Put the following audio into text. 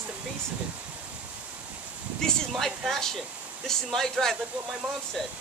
The face of it. This is my passion. This is my drive, like what my mom said.